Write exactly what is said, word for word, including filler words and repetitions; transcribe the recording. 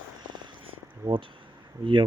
От, є.